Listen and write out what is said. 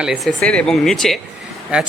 এসএসের এবং নিচে।